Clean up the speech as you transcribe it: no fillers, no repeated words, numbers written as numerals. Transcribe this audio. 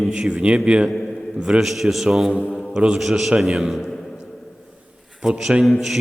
W niebie wreszcie są rozgrzeszeniem. Poczęci.